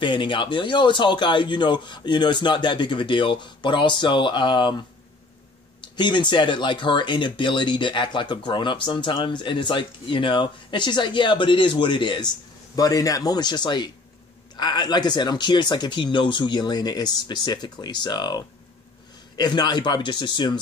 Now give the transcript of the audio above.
Fanning out, you know, yo, it's Hawkeye, you know, it's not that big of a deal. But also, he even said it, like, her inability to act like a grown-up sometimes. And it's like, you know, and she's like, yeah, but it is what it is. But in that moment, it's just like, like I said, I'm curious, like, if he knows who Yelena is specifically. So if not, he probably just assumes.